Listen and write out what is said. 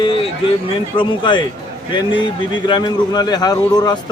जे मेन प्रमुख आहे त्यांनी बीबी ग्रामीण रुग्णालय हा रोडवर असताना.